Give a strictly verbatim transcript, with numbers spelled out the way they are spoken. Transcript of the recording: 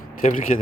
Tebrik ederim.